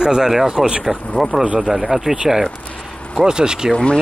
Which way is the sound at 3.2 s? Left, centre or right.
Centre.